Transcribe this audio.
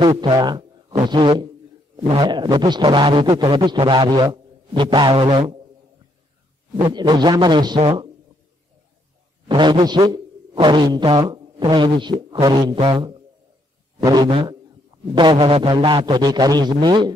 Tutta così l'epistolario, tutto l'epistolario di Paolo. Leggiamo adesso 13 Corinto, 13 Corinto, prima, dopo aver parlato dei carismi.